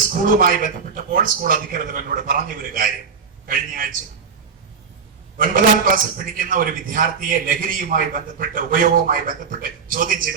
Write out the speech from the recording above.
സ്കൂളുമായി ബന്ധപ്പെട്ടപ്പോൾ school അധികൃതർ എന്നോട് പറഞ്ഞ ഒരു കാര്യം, കഴിഞ്ഞ ആഴ്ച 9ാം ക്ലാസ്സിൽ പഠിക്കുന്ന ഒരു വിദ്യാർത്ഥിയെ ലഹരിയുമായി ബന്ധപ്പെട്ട് ഉപയോഗവുമായി ബന്ധപ്പെട്ട് ചോദ്യം ചെയ്ത.